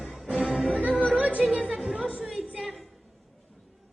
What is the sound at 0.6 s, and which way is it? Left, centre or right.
Music, right.